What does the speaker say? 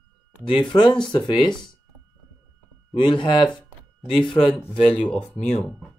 Different surface will have different value of mu.